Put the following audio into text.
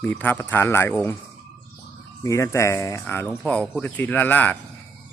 มีพระประธานหลายองค์ มีตั้งแต่หลวงพ่อพุทธชินราช